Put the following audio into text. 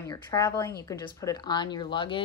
When you're traveling, you can just put it on your luggage.